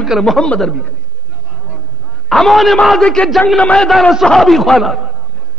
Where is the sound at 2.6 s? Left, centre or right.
Centre.